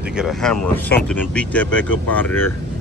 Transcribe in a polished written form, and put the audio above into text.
To get a hammer or something and beat that back up out of there.